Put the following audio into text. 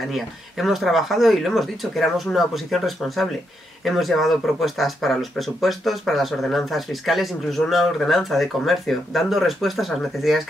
Hemos trabajado y lo hemos dicho, que éramos una oposición responsable. Hemos llevado propuestas para los presupuestos, para las ordenanzas fiscales, incluso una ordenanza de comercio, dando respuestas a las necesidades.